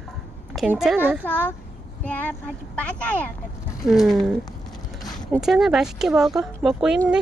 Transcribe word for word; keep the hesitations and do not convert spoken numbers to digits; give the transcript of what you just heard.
괜찮아. 집에 가서 내가 바지 빠져야겠다. 음, 괜찮아. 맛있게 먹어. 먹고 힘내.